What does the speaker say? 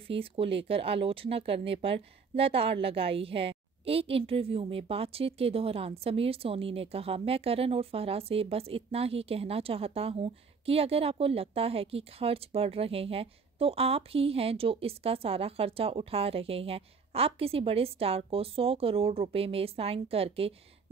Fees को लेकर आलोचना करने पर लताड़ लगाई है। एक इंटरव्यू में बातचीत के दौरान समीर सोनी ने कहा, मैं करण और फराह से बस इतना ही कहना चाहता हूं कि अगर आपको लगता है कि खर्च बढ़ रहे हैं तो आप ही हैं जो इसका सारा खर्चा उठा रहे हैं। आप किसी बड़े स्टार को 100 करोड़ रुपए में साइन करके।